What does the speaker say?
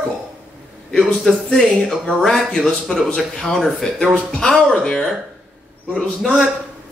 It was the thing of miraculous, but it was a counterfeit. There was power there, but it was not.